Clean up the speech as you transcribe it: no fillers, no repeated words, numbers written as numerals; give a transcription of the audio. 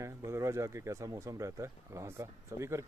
भद्रवाह जाके कैसा मौसम रहता है वहाँ का। सभी।